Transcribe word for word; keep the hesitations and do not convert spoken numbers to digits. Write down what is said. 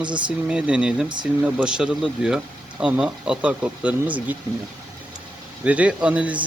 Silmeye deneyelim. Silme başarılı diyor ama hata kodlarımız gitmiyor. Veri analizi.